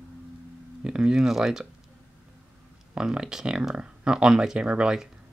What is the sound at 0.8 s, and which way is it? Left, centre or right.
Speech, centre.